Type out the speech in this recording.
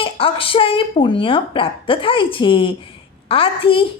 અક્ષય પુણ્ય પ્રાપ્ત થાય છે. આથી.